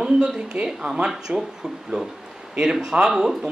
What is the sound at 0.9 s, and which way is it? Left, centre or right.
Speech, right.